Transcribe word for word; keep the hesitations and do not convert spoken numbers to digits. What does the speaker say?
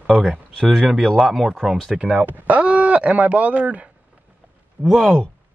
Okay, so there's gonna be a lot more chrome sticking out. Uh, am I bothered? Whoa.